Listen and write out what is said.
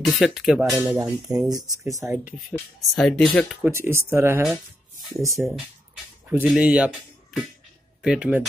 Effect के बारे में जानते हैं। इसके साइड इफेक्ट कुछ इस तरह है, जैसे खुजली या पेट में।